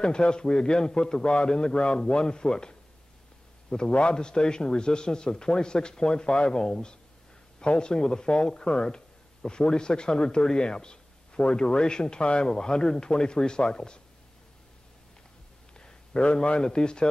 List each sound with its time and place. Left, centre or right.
0.0 s speech: left
3.9 s speech: left
15.8 s speech: left